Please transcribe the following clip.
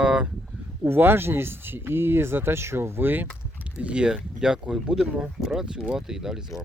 уважність і за те, що ви є. Дякую, будемо працювати і далі з вами.